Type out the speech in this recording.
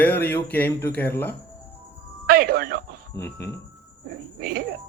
You came to Kerala? I don't know. We